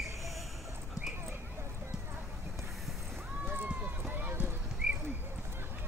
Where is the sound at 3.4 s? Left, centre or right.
Right.